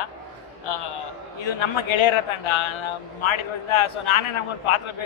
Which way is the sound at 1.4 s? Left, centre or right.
Left.